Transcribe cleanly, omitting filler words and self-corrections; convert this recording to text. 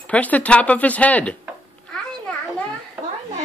Press the top of his head. Hi, Nana. Hi,